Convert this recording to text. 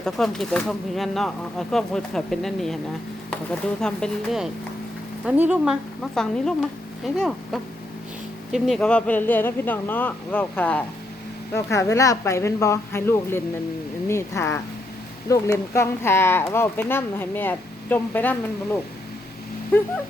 แต่ความคิดไปความคิดมันเนาะเอาความคิดข่อยเป็นนั่นนี่หั้นนะข้อยก็ดูทำไปเรื่อยๆมานี่ลูกมา มาฝั่งนี้ลูกมาเร็วๆก็ คลิปนี้ก็เว่าไปเรื่อยๆนะพี่น้องเนาะเว้าค่ะ เวลาไปเป็นบ่ให้ลูกเล่นอันนี้ท่า ลูกเล่นกล้องท่าเว้าไปนำให้แม่จมไปนำมันบ่ลูก